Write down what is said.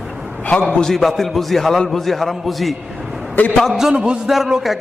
হক বুঝি, বাতিল বুঝি, হালাল বুঝি, হারাম বুঝি, এই পাঁচজন বুঝদার লোক।